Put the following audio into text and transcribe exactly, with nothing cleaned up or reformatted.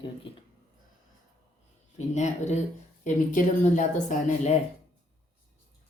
നോക്കിയിട്ട്. പിന്നെ ഒരു കെമിക്കലൊന്നും ഇല്ലാത്ത സാധനമല്ലേ.